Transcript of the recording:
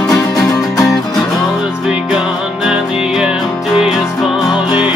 All has begun and the empty is falling.